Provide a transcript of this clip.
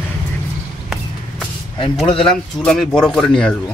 আমি বলে দিলাম চুল আমি বড় করে নিয়ে আসবো।